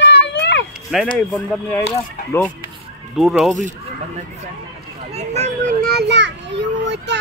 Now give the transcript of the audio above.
नहीं नहीं, बंदर नहीं आएगा, लो दूर रहो भी।